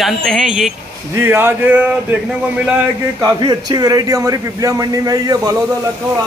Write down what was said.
जानते हैं ये जी आज देखने को मिला है कि काफ़ी अच्छी वैरायटी हमारी पिपलिया मंडी में आई है। बालोदा लखा और।